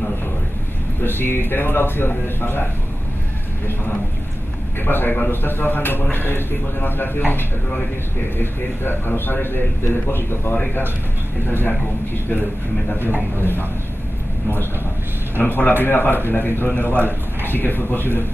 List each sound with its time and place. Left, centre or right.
1.0 s a man's voice: left
4.8 s a man's voice: left
10.5 s speech: left
11.4 s a man's voice: left
13.0 s a man's voice: left
15.3 s a man's voice: left